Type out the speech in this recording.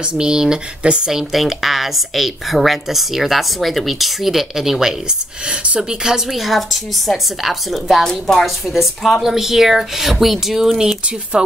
Mean the same thing as a parenthesis, or that's the way that we treat it anyways. So because we have two sets of absolute value bars for this problem here, we do need to focus.